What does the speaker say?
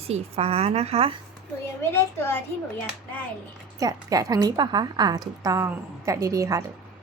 สีฟ้านะคะ หนูยังไม่ได้ตัวที่หนูอยากได้เลย แกะแกะทางนี้ป่ะคะ ถูกต้อง แกะดีๆค่ะ